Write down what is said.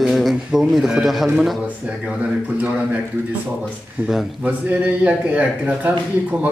به امید خدا حل منه. یک آدم پولدارم یک دودی صاحب است. بله. باز این یک رقم این کمک.